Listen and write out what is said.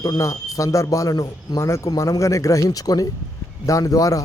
ఉన్న సందర్భాలను మనకు మనంగానే గ్రహించుకొని దాని ద్వారా.